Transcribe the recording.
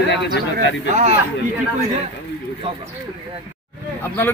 আপোনালোকে।